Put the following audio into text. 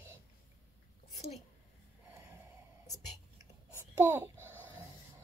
Flick. Speck. Speck.